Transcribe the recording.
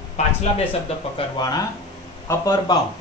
પાછલા બે શબ્દ પકડવાના, અપર બાઉન્ડ.